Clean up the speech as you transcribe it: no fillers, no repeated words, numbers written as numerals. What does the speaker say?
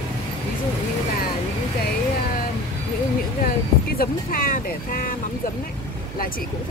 Ví dụ như là những cái giấm pha để pha mắm giấm ấy là chị cũng.